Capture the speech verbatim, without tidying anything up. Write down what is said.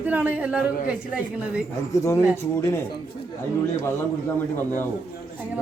ഇതിനാണ് എല്ലാവരും കഴിച്ചിലായിരിക്കുന്നത്. എനിക്ക് തോന്നുന്നു ഈ ചൂടിനെ അതിനുള്ളിൽ വെള്ളം കുടിക്കാൻ വേണ്ടി വന്നതാവും.